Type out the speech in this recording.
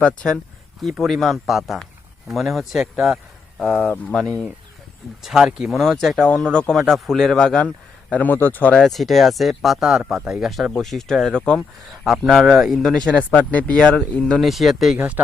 পাচ্ছেন কি পরিমাণ পাতা, মনে হচ্ছে একটা মানে ঝাড়কি, মনে হচ্ছে একটা অন্যরকম একটা ফুলের বাগান এর মতো ছড়ায় ছিটে আছে পাতা আর পাতা। এই গাছটার বৈশিষ্ট্য এরকম। আপনার ইন্দোনেশিয়ান স্মার্ট নেপিয়ার, ইন্দোনেশিয়াতে এই ঘাসটা।